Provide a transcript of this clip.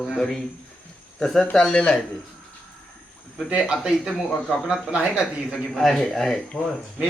घरी, तसं चाललेलं आहे ते. पण ते आता इथे कोकणात पण आहे का ती सगळी पद्धत? आहे, आहे. होय. मी.